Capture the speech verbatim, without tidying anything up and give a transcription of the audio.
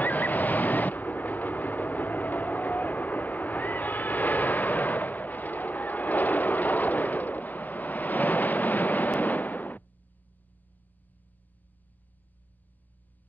(no speech)